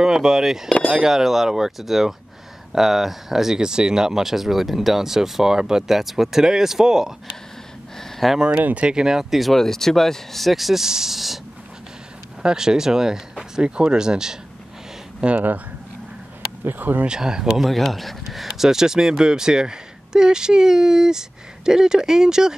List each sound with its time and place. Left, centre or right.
0.0 s speech: centre
8.0 s a sound: centre
8.7 s speech: centre
15.3 s speech: right
16.6 s speech: right
17.0 s speech: centre
17.6 s speech: centre